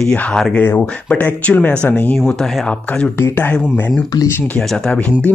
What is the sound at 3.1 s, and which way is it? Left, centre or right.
Speech, left.